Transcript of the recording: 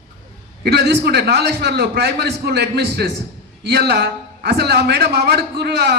ఇట్లా తీసుకుంటే నాళేశ్వర్లో primary school హెడ్మిస్ట్రెస్ ఇవాళ అసలు ఆ మేడం అవార్డు కూడా.